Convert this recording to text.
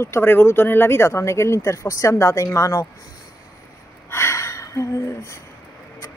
Tutto avrei voluto nella vita tranne che l'Inter fosse andata in mano.